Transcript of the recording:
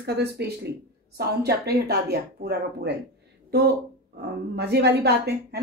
का तो specially sound chapter ही हटा दिया पूरा का पूरा ही, तो मजे वाली बात है।